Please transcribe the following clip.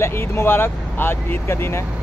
ईद मुबारक, आज ईद का दिन है।